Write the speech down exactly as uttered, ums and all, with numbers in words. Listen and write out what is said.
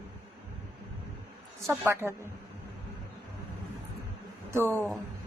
সব পাঠাবে। তো।